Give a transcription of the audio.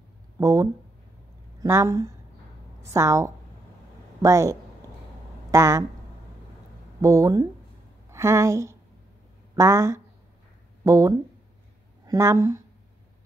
4, 5, 6, 7, 8, 4, 2, 3, 4, 5.